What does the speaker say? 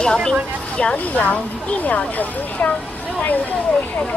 摇兵，摇一摇，一秒成冰山。欢迎各位帅哥。